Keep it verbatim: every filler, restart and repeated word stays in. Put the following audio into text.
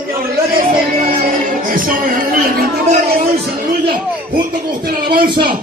Gloria al Señor, aleluya. Eso es, aleluya. Cantamos la alabanza, aleluya. Junto con usted la alabanza.